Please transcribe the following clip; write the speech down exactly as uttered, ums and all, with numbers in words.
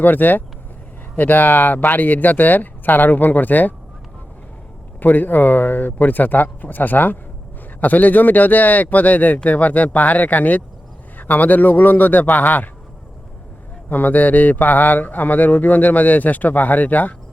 করছে। এটা বাড়ির জাতের চারা রোপণ করছে পরিচাতা চাষা। আসলে জমিটা হচ্ছে এক পর্যায়ে দেখতে পাচ্ছেন পাহাড়ের কানিত, আমাদের লোকলন্দতে পাহাড়, আমাদের এই পাহাড় আমাদের হবিগঞ্জের মাঝে শ্রেষ্ঠ পাহাড় এটা।